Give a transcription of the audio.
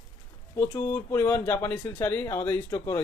প্রচুর পরিমাণ জাপানি সিল্ক শাড়ি আমাদের স্টক করা।